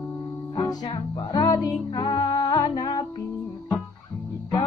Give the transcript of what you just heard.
Ang siyang parating hanapin. Ikaw.